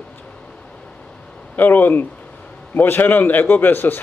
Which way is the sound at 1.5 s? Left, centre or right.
Left.